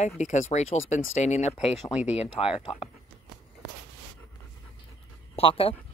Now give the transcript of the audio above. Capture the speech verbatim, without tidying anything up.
Because Rachel's been standing there patiently the entire time. Paca.